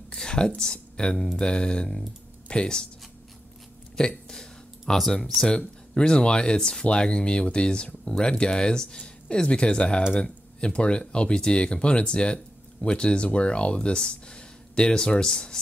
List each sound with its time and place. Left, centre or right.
0.1 s a sound: left
0.6 s speech: left
1.1 s speech: centre
1.4 s speech: left
4.3 s a sound: centre
5.5 s speech: left